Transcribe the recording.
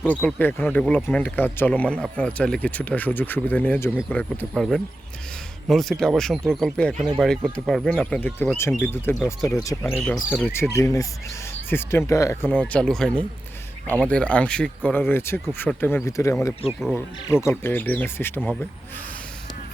প্রকল্পে এখনও ডেভেলপমেন্ট কাজ চলমান, আপনারা চাইলে কিছুটা সুযোগ সুবিধা নিয়ে জমি ক্রয় করতে পারবেন। নুর সিটি আবাসন প্রকল্পে এখনই বাড়ি করতে পারবেন। আপনারা দেখতে পাচ্ছেন বিদ্যুতের ব্যবস্থা রয়েছে, পানির ব্যবস্থা রয়েছে, ড্রেনেজ সিস্টেমটা এখনও চালু হয়নি, আমাদের আংশিক করা রয়েছে। খুব শর্ট টাইমের ভিতরে আমাদের পুরো প্রকল্পে ড্রেনেজ সিস্টেম হবে।